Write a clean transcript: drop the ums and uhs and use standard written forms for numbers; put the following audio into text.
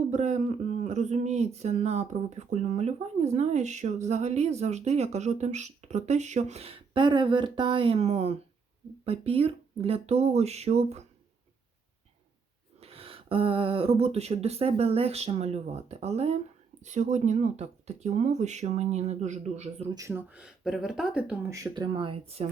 Добре розуміється на правопівкульному малюванні, знає, що взагалі завжди я кажу про те, що перевертаємо папір для того, щоб роботу що до себе легше малювати. Але сьогодні, ну, так, такі умови, що мені не дуже-дуже зручно перевертати, тому що тримається.